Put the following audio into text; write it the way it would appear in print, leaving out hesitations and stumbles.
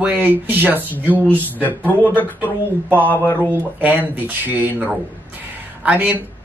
Way, just use the product rule, power rule, and the chain rule. I mean,